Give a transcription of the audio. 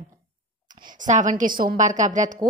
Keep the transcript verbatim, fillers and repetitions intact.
सावन के सोमवार का व्रत को।